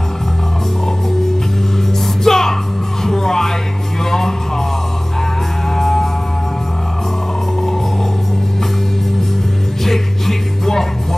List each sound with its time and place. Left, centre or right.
2.2 s music: centre
5.8 s music: centre
9.8 s music: centre